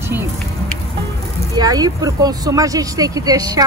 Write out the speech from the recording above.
E aí, pro consumo, a gente tem que deixar.